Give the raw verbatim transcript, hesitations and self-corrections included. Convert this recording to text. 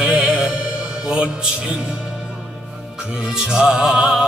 꽂힌 그 자.